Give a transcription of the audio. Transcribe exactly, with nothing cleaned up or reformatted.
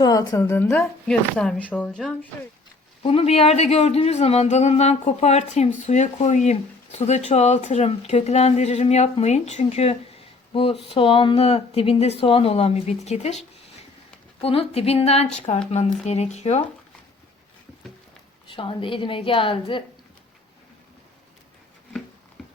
Çoğaltıldığında göstermiş olacağım. Şöyle. Bunu bir yerde gördüğünüz zaman dalından kopartayım, suya koyayım, suda çoğaltırım, köklendiririm yapmayın. Çünkü bu soğanlı, dibinde soğan olan bir bitkidir. Bunu dibinden çıkartmanız gerekiyor. Şu anda elime geldi.